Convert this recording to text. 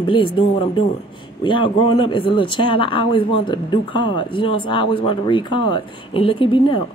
Blessed doing what I'm doing. When y'all growing up as a little child, I always wanted to do cards. You know what I'm saying? I always wanted to read cards. And look at me now.